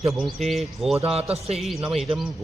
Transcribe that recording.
భుంక్తే గోదా తస్యై నమ ఇదం.